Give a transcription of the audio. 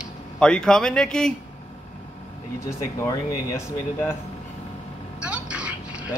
Are you coming, Nikki? Are you just ignoring me and yesing me to death?